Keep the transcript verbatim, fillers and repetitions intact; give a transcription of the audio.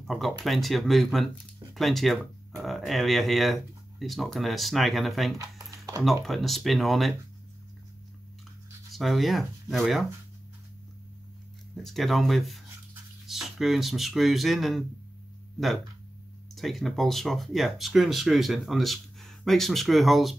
I've got plenty of movement, plenty of uh, area here. It's not gonna snag anything. I'm not putting a spinner on it. So yeah, there we are. Let's get on with screwing some screws in and no, taking the bolster off. Yeah, screwing the screws in on this. Make some screw holes.